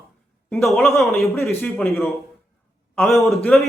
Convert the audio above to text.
இந்த உலகம் அவனை எப்படி ரிசீவ் பண்ணிக்கிறோம்? அவன் ஒரு திரவிய.